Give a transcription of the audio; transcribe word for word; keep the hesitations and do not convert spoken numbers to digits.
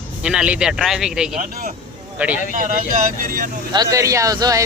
એના લીધે ટ્રાફિક થઈ ગઈ ઘડી. અગરિયા જો.